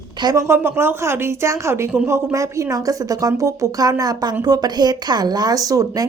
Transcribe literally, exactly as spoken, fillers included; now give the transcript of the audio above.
ไทยบางคนบอกเล่าข่าวดีจ้างข่าวดีคุณพ่อคุณแม่พี่น้องเกษตรกรผู้ปลูกข้าวนาปังทั่วประเทศค่ะล่าสุดนะ